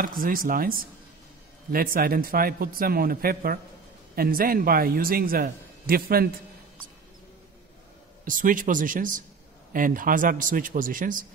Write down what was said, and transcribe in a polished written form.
These lines, let's identify, put them on a paper, and then by using the different switch positions and hazard switch positions.